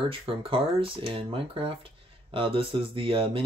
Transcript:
From Cars in Minecraft. This is the mini.